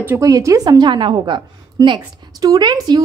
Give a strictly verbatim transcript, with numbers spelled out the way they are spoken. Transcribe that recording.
बच्चों को ये चीज़ समझाना होगा। Next, students.